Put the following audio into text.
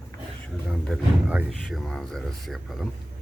Şuradan da bir ay ışığı manzarası yapalım.